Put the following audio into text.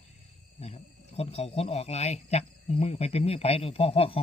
นะครับ คนเข้าคนออกหลาย จักมื้อไผเป็นมื้อไผ โดยเฉพาะของ